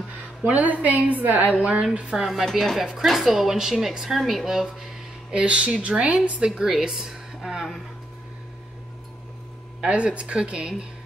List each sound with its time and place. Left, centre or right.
0.6 s a woman's voice: right
2.1 s speech: centre
5.3 s speech: right
6.4 s speech: centre
9.8 s speech: right